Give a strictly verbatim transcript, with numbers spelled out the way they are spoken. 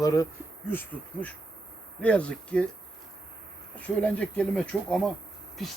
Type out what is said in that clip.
Yüz tutmuş. Ne yazık ki söylenecek kelime çok ama pis.